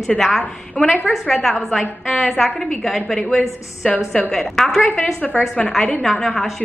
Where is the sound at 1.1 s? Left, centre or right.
Centre.